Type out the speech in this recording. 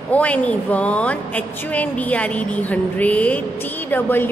ONE 1, HUNDRED 100, T W.